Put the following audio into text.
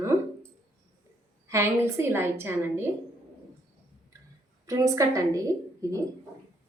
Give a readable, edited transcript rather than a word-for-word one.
హ్యాంగిల్స్ ఇలా ఇచ్చానండి. Prince cut అండి ఇది.